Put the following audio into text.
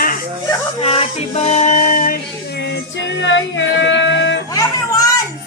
Happy birthday to you. Everyone!